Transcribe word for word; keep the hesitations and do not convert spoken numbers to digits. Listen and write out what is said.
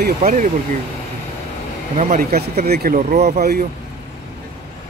Párele porque una maricasita de que lo roba Fabio.